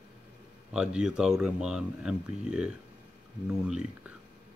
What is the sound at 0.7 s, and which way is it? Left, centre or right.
Speech, centre.